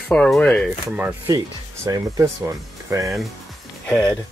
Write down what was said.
Far away from our feet. Same with this one. Fan, head.